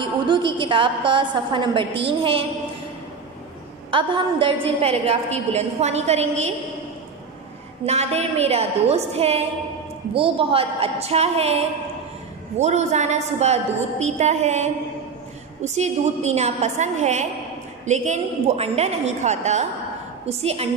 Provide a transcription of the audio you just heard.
उर्दू की किताब का सफ़ा नंबर 3 है। अब हम दर्ज पैराग्राफ की बुलंद ख्वानी करेंगे। नादिर मेरा दोस्त है, वो बहुत अच्छा है, वो रोज़ाना सुबह दूध पीता है, उसे दूध पीना पसंद है, लेकिन वो अंडा नहीं खाता, उसे अंडा।